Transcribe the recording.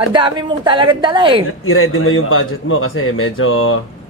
Ang dami mong talaga dala eh. I-ready mo yung budget mo kasi medyo